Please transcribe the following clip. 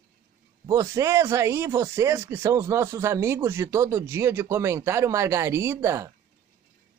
Vocês aí, vocês que são os nossos amigos de todo dia de comentário Margarida.